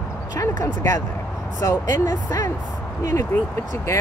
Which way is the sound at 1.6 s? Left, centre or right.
Left.